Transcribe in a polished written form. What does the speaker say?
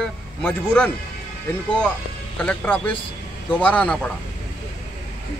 मजबूरन इनको collector office दोबारा आना पड़ा।